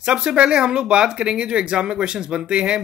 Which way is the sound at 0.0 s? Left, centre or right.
Centre.